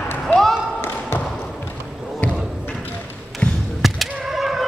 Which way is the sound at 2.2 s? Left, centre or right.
Left.